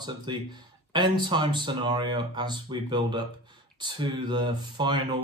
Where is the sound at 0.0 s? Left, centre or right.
Centre.